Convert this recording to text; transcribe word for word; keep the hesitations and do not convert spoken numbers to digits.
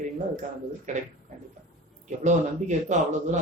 அதுக்கான பதில் கிடைக்கும் கண்டிப்பா. எவ்வளவு நம்பிக்கை இருக்கோ அவ்வளவு தூரம்.